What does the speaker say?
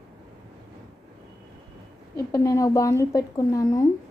ఇప్పుడు నేను ఒక బాండిల్ పెట్టుకున్నాను.